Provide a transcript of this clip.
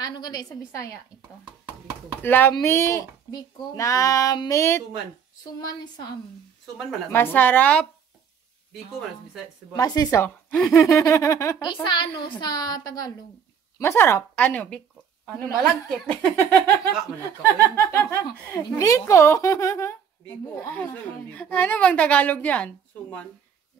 Ano gali sa Bisaya ito? Lami, Biko. Namit, Suman. Suman sa amin. Suman man na sa masarap, Biko man sa Bisaya. Cebu. Masiso. Eh, sa ano, sa Tagalog? Masarap. Ano, biko. Ano, malagkit. Ka man ka oy. Biko. Biko. Biko man biko. Ano bang Tagalog niyan? Suman.